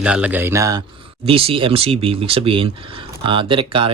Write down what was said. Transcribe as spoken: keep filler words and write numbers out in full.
Ilalagay na D C M C B, ibig sabihin uh, direct current.